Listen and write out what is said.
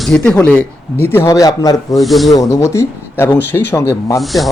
যেতে হলে নিতে হবে আপনার প্রয়োজনীয় অনুমতি এবং সেই সঙ্গে মানতে হবে।